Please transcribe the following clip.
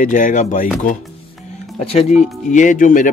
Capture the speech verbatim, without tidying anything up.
जाएगा भाई को। अच्छा जी, ये जो मेरे।